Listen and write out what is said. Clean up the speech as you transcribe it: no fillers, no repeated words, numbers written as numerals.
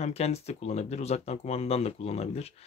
Hem kendisi de kullanabilir, uzaktan kumandadan da kullanabilir.